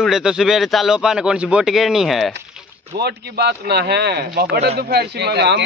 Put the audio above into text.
उड़े तो सुबह चालो, पान कौन सी वोट गिरनी है? वोट की बात ना है, बड़े दोपहर सी में घाम।